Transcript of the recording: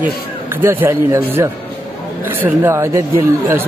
قدات علينا بزاف، خسرنا عدد ديال.